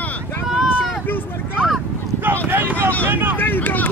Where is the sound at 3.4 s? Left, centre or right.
Left.